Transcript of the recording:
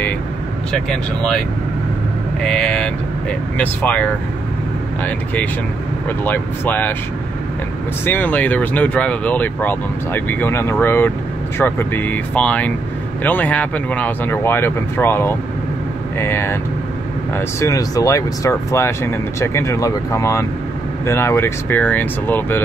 A check engine light and a misfire indication where the light would flash, and seemingly there was no drivability problems. I'd be going down the road, the truck would be fine. It only happened when I was under wide open throttle, and as soon as the light would start flashing and the check engine light would come on, then I would experience a little bit